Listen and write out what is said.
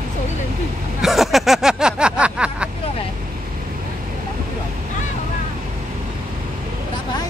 Tak.